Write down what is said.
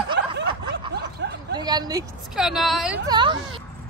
Digga, nichts können, Alter.